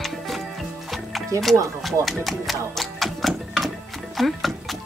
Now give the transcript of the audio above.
เก็บงัวเข้าคอกไปกินข้าว